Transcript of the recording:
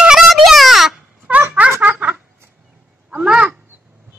हरा दिया। अम्मा।